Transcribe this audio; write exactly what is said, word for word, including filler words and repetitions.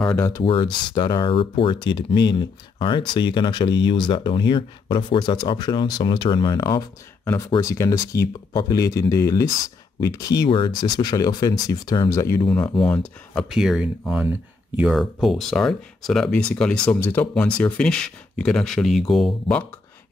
Are that words that are reported mainly. All right, so you can actually use that down here, but of course that's optional, so I'm gonna turn mine off. And of course you can just keep populating the list with keywords, especially offensive terms that you do not want appearing on your post. All right, so that basically sums it up. Once you're finished, you can actually go back.